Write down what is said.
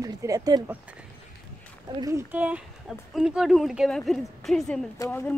फिरते रहते हैं हर वक्त। अभी ढूंढते हैं, अब उनको ढूंढ के मैं फिर से मिलता हूँ। अगर।